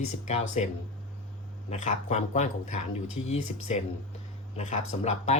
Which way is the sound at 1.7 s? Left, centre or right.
Left.